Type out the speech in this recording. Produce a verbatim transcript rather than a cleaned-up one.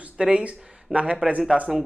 Três na representação.